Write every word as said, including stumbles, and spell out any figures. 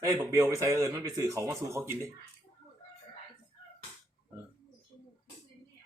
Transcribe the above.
เฮ้ยบอกเบลไปใส่เอิญมันไปสื่อเขามาสู่เขากินดิ เออ